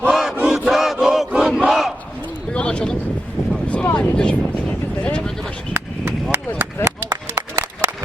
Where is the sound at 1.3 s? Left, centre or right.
Centre.